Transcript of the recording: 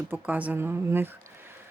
Показано. В них.